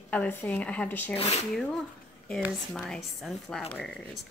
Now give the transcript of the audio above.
Other thing I have to share with you is my sunflowers.